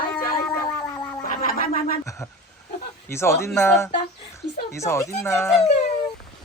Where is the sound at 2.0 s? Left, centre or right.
Centre.